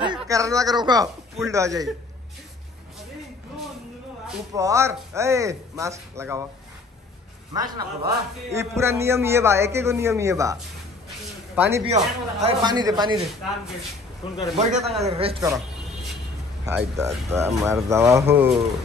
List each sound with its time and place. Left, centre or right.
0.0 s speech: centre
4.3 s a man's voice: centre
7.5 s a man's voice: centre
11.8 s a man's voice: right
14.8 s speech: centre
15.0 s speech: centre
16.6 s a man's voice: centre